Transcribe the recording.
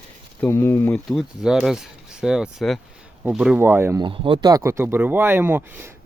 Тому ми тут зараз все оце обриваємо. Отак от обриваємо.